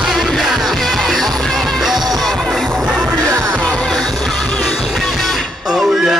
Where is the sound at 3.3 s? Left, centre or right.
Right.